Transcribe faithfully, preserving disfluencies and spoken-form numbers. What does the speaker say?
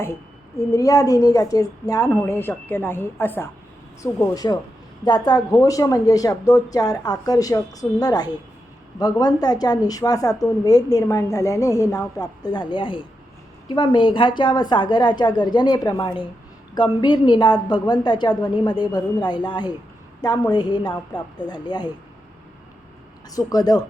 आहे. इंद्रियादींनी ज्याचे ज्ञान होणे शक्य नाही असा. सुघोष, ज्याचा घोष म्हणजे शब्दोच्चार आकर्षक, सुंदर आहे. भगवंताच्या निश्वासातून वेद निर्माण झाल्याने हे नाव प्राप्त झाले आहे. किंवा मेघाच्या व सागराच्या गर्जनेप्रमाणे गंभीर निनाद भगवंताच्या ध्वनीमध्ये भरून राहिला आहे, त्यामुळे हे नाव प्राप्त झाले आहे. सुखद.